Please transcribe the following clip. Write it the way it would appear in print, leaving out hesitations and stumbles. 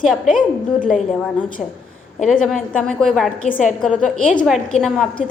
આપણે દૂધ લઈ લેવાનું છે. એટલે તમે કોઈ વાટકી સેટ કરો તો એ જ વાટકીના માપથી.